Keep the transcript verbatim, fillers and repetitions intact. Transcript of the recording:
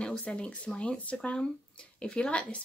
It also links to my Instagram. If you like this